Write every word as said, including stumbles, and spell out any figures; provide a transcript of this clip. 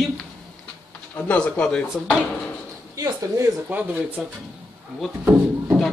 Одна закладывается вдоль, и остальные закладываются вот так.